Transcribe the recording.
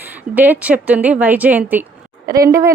Date చెప్తుంది వైజయంతి.